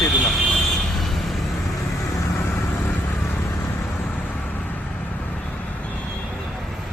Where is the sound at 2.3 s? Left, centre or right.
Left.